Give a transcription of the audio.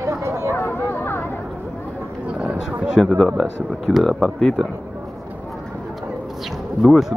È sufficiente dovrebbe essere per chiudere la partita. 2 su